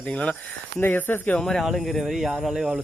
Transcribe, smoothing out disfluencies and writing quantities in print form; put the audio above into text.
பார்த்தீங்கன்னா இந்த எஸ்எஸ்கே மாதிரி ஆளுங்கிற மாதிரி யாராலையும் அவ்வளோ.